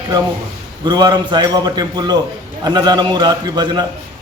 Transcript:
గురువారం సాయిబాబా టెంపుల్లో అన్నదానము, రాత్రి భజన.